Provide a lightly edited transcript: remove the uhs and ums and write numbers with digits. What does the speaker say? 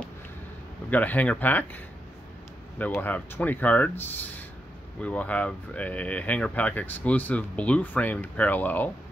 We've got a hanger pack that will have 20 cards. We will have a hanger pack exclusive blue framed parallel.